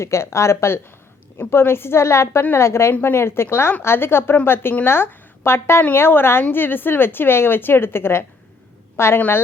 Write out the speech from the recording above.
6 பல். இப்போ மிக்ஸி ஜாரில் ஆட் பண்ணி நல்லா கிரைண்ட் பண்ணி எடுத்துக்கலாம். அதுக்கப்புறம் பார்த்திங்கன்னா பட்டாணியை ஒரு 5 விசில் வச்சு வேக வச்சு எடுத்துக்கிறேன். பாருங்கள், நல்லா.